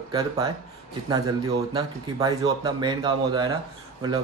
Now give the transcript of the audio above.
कर पाए जितना जल्दी हो उतना, क्योंकि भाई जो अपना मेन काम होता है ना, मतलब।